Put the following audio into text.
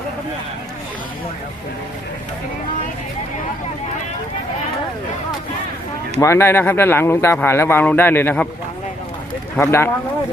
วางได้นะครับ ด้านหลังหลวงตาผ่านแล้ววางลงได้เลยนะครับ ครับดัง